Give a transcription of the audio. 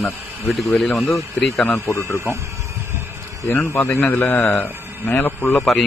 வீட்டுக்கு வெளியில் வந்து 3 கார்னர் போட்டுட்ருக்கோம். இது என்னென்னு பார்த்தீங்கன்னா இதில் மேலே ஃபுல்லாக பரலி.